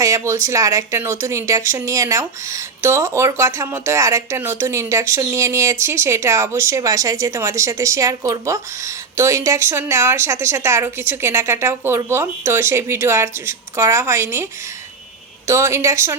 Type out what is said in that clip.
ভাইয়া বলছিল আর একটা নতুন ইন্ডাকশন নিয়ে নাও, তো ওর কথা মতো আর একটা নতুন ইন্ডাকশন নিয়ে নিয়েছি, সেটা অবশ্যই বাসায় যেয়ে তোমাদের সাথে শেয়ার করব। তো ইন্ডাকশন নেওয়ার সাথে সাথে আরও কিছু কেনাকাটাও করব, তো সেই ভিডিও আর করা হয়নি। তো ইন্ডাকশন।